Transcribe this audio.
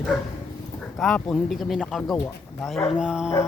Kahapon hindi kami nakagawa dahil nga.